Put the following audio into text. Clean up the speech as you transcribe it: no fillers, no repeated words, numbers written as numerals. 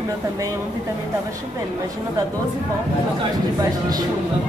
Meu também, ontem também tava chovendo. Imagina dar 12 voltas no pit debaixo de chuva.